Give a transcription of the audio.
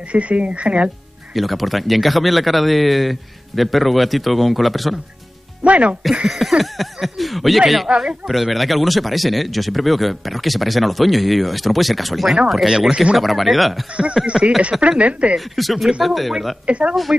Sí, genial. Y lo que aportan. ¿Y encaja bien la cara del perro o gatito con la persona? Bueno. Oye, Bueno, pero de verdad que algunos se parecen, ¿eh? Yo siempre veo que perros que se parecen a los dueños y digo, esto no puede ser casualidad, Bueno, porque hay algunos que es una barbaridad. Sí, es sorprendente. Es sorprendente, de verdad. Es algo muy